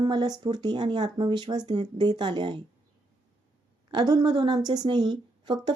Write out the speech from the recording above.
मला स्फूर्ती आणि आत्मविश्वास देत आले आहे. अधूनमधून आमचे स्नेही फक्त.